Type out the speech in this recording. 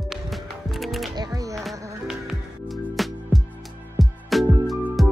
Pool area.